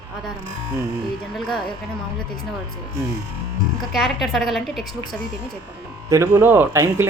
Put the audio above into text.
ఆధారము. ఇవి జనరల్గా ఎవరికైనా మామూలుగా తెలిసిన వర్డ్స్. ఇంకా క్యారెక్టర్స్ అడగాలంటే టెక్స్ట్ బుక్స్ చదివితేనే చెప్పగలం. తెలుగులో టైం కిల్లింగ్.